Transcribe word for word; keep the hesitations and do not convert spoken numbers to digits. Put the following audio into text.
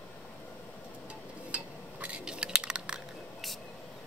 (no speech)